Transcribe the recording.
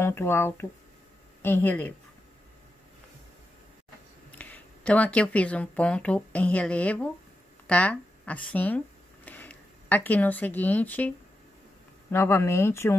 Ponto alto em relevo. Então, aqui eu fiz um ponto em relevo, tá? Assim. Aqui no seguinte, novamente um